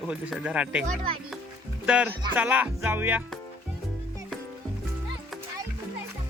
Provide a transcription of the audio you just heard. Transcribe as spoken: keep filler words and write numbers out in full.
बोलतो धराटे. तर चला जाऊया.